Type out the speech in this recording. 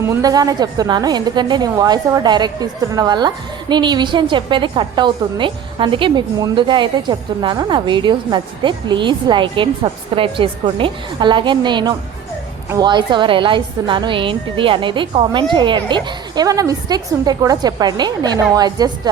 ముందుగానే చెప్తున్నాను, ఎందుకంటే నేను voice over direct ఇస్తున్న వల్ల నేను ఈ విషయం చెప్పేది కట్ అవుతుంది. అందుకే మీకు ముందుగా అయితే చెప్తున్నాను. నా వీడియోస్ నచ్చితే please like and subscribe చేసుకోండి. అలాగే నేను వాయిస్ ఓవర్ ఎలా ఇస్తున్నాను ఏంటిది అనేది కామెంట్ చేయండి. ఏమైనా మిస్టేక్స్ ఉంటే కూడా చెప్పండి, నేను అడ్జస్ట్.